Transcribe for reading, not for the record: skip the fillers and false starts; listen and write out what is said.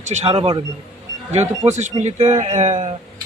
হচ্ছে 12.5 মিলি। যেহেতু 25 মিলিতে।